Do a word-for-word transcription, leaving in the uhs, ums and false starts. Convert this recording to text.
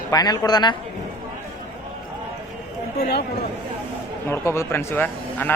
Final ಕೊಡ್ದಾನ? ನೋಡ್ಕೋಬೋದು friends ಇವ ಅಣ್ಣ.